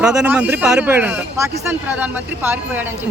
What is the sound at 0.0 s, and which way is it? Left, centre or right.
Speech, centre.